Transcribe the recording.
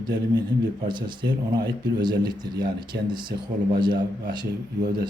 Minh'in bir parçası değil, ona ait bir özelliktir. Yani kendisi kolu, bacağı, başı, gövdesi.